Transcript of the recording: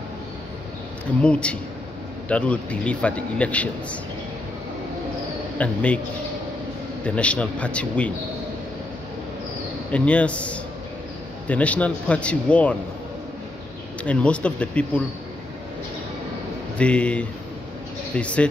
A muti that will deliver the elections and make the National Party win. And yes, the National Party won, and most of the people, they said